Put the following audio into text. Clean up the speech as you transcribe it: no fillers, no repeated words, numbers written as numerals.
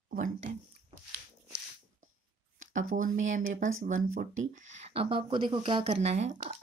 110 upon में है मेरे पास 140। अब आपको देखो क्या करना है।